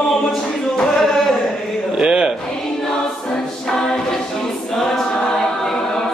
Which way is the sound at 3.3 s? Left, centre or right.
Centre.